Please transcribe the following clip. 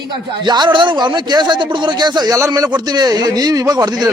ಯಾರು ಹೊಡೆದಾರ ಅವ್ನ ಕೇಸ್ ಐತೆ ಬಿಡುಗರು, ಕೇಸ್ ಎಲ್ಲರ ಮೇಲೆ ಕೊಡ್ತೀವಿ. ಈಗ ನೀವು ಇವಾಗ ಹೊಡೆದಿದ್ರಿ.